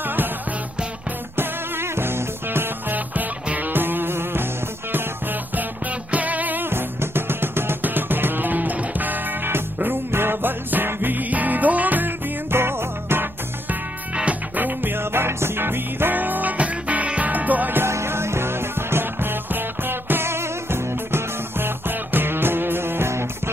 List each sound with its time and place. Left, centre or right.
0.0 s music: right
1.3 s music: right
5.6 s music: right
14.1 s music: right
17.8 s music: right